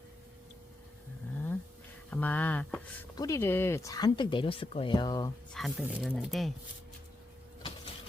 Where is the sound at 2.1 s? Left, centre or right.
Centre.